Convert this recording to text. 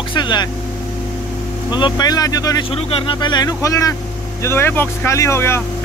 باکسز ہے، مطلب پہلاں جدوں ایہنے شروع کرنا، پہلاں ایہنوں کھولنا، جدوں ایہہ باکس خالی ہو گیا۔